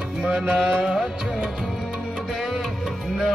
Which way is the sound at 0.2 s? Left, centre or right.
Centre.